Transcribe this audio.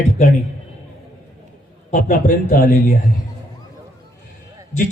ठिकाणी आपणापर्यंत आलेली आहे. जी.